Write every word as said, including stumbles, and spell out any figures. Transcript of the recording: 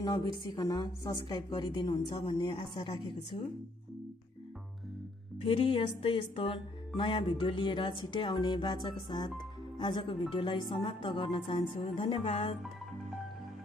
नबिर्सिकन subscribe गरिदिनुहुन्छ भन्ने आशा राखेको छु। फेरि यस्तै यस्तो नयाँ भिडियो लिएर छिटै आउने बाचाको साथ आजको भिडियोलाई समाप्त गर्न चाहन्छु। धन्यवाद।